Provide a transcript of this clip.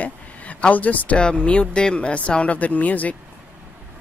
I'll just mute the sound of that music.